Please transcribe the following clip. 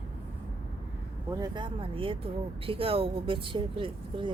오래간만에 얘도 비가 오고 며칠.